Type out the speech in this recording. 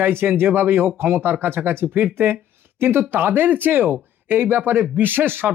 চাইছেন যেভাবেই হোক ক্ষমতার কাছাকাছি ফিরতে, কিন্তু তাদের চেয়েও এই ব্যাপারে বিশেষ।